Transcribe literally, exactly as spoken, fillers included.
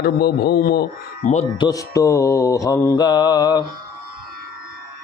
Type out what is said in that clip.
সার্বভৌম মধ্যস্থ হঙ্গা।